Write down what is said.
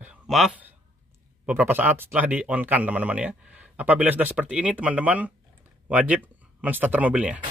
Maaf, beberapa saat setelah di on-kan teman-teman ya. Apabila sudah seperti ini teman-teman wajib menstarter mobilnya.